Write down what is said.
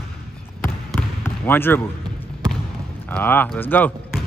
One dribble. Let's go.